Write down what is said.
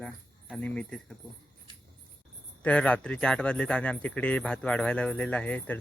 आणि मी तेच खातो. तर रात्रीचे 8 वाजलेत आणि आमच्याकडे भात वाढवायला लावलेला आहे. तर.